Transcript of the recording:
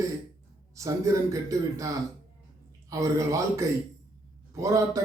சந்திரன் கெட்டுவிட்டால் அவர்கள் வாழ்க்கை போராட்ட.